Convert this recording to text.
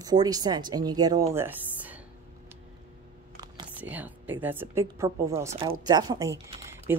40 cents and you get all this. Let's see how big that's a big purple rose. I will definitely be.